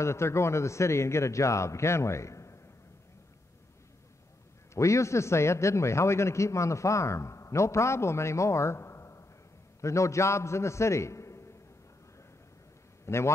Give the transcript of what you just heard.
That they're going to the city and get a job, can we? We used to say it, didn't we? How are we going to keep them on the farm? No problem anymore. There's no jobs in the city. And they want